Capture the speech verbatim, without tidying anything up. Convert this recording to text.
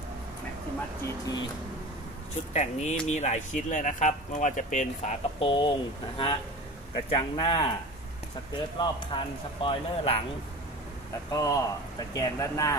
Maximus จี ที ชุดแต่งนี้มีหลายชิ้นเลยนะครับ ไม่ว่าจะเป็นฝากระโปรงนะฮะ กระจังหน้า สเกิร์ตรอบคัน สปอยเลอร์หลัง แล้วก็ตะแกรงด้านหน้า